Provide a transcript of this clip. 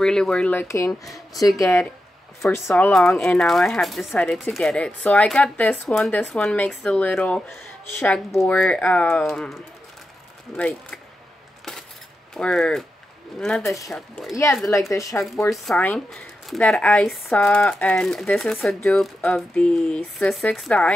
Really were looking to get for so long, and now I have decided to get it. So I got this one. This one makes the little chalkboard, like, or not the chalkboard, yeah, like the chalkboard sign that I saw, and this is a dupe of the Sizzix die.